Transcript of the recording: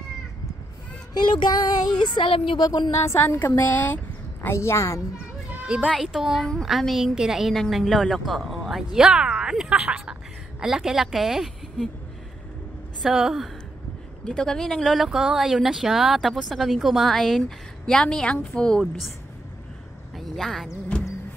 Hello guys! Alam nyo ba kung nasaan kami? Ayan. Iba itong aming kinainan ng lolo ko. Oh, ayan! Alaki-laki. So, dito kami ng lolo ko. Ayun na siya. Tapos na kaming kumain. Yummy ang foods. Ayan.